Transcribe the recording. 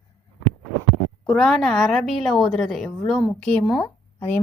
குர்ஆனை அரபியில் ஓதுறது எவ்வளோ முக்கியமோ அதே.